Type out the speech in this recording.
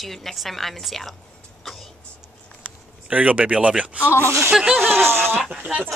You next time I'm in Seattle. There you go, baby. I love you. Oh. That's